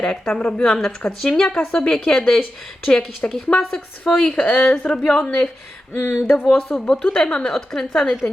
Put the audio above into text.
Tam robiłam na przykład ziemniaka sobie kiedyś, czy jakichś takich masek swoich zrobionych do włosów, bo tutaj mamy odkręcany ten